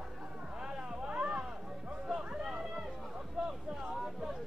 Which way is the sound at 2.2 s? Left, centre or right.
Centre.